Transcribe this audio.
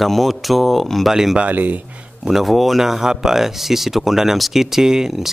Changamoto mbalimbali. Mnavyoona hapa, sisi tuko ndani ya msikiti.